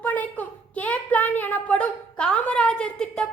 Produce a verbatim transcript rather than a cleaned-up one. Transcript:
ஒப்பனைக்கும் K plan எனப்படும் காமராஜர் திட்ட.